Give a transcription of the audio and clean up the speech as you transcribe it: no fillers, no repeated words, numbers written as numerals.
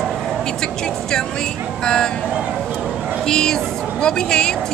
He took treats gently. He's well behaved.